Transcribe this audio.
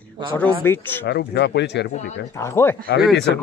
Rubić. A Rubić, ova politička republika. Tako je. A vidi se.